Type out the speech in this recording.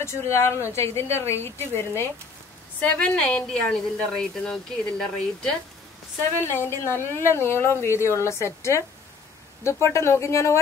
ചുരിദാർ എന്ന് വെച്ചാൽ ഇതിന്റെ റേറ്റ് വരുന്നത് 790 ആണ് ഇതിന്റെ റേറ്റ്. നോക്കി, ഇതിന്റെ റേറ്റ് 790. നല്ല നീളവും വീതിയുള്ള സെറ്റ്. ദുപ്പട്ട നോക്കി ഞാൻ.